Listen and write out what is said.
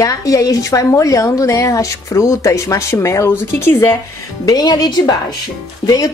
E aí a gente vai molhando, né, as frutas, marshmallows, o que quiser, bem ali de baixo. Veio